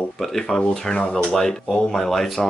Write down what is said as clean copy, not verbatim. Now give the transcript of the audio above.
But if I will turn on the light, all my lights on,